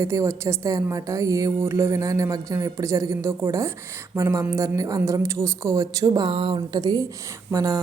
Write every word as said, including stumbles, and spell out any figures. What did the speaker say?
అయితే వచ్చేస్తాయి అన్నమాట. ఏ ఊర్లో వినాయక నిమజ్జనం ఎప్పుడు జరిగిందో కూడా మనం అందరిని అందరం చూసుకోవచ్చు. బాగుంటుంది. మన.